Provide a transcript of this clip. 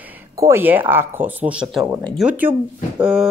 Koje, ako slušate ovo na YouTube,